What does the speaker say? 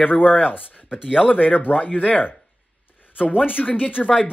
Everywhere else. But the elevator brought you there. So once you can get your vibration